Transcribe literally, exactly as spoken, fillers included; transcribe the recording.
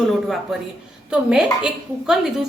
લોટ વાપરીએ. તો મેં એક કુકર લીધું.